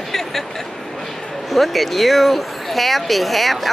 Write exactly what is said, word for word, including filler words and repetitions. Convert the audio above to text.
Look at you, happy, happy.